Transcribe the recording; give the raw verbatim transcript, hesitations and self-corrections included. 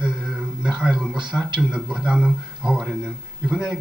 Михайлом Осадчим, над Богданом Горинем. І вони